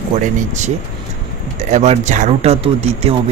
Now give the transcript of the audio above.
করে নিচ্ছি। এবার ঝাড়ুটা তো দিতে হবে।